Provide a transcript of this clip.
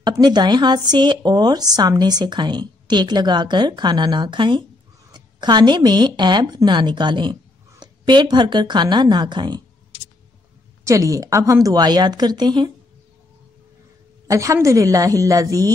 अपने दाएं हाथ से और सामने से खाएं, टेक लगाकर खाना ना खाएं। खाने में ऐब ना निकालें, पेट भरकर खाना ना खाएं। चलिए अब हम दुआ याद करते हैं। अल्हम्दुलिल्लाहिल्लज़ी।